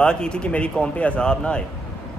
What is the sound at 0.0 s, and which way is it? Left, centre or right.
Speech, centre.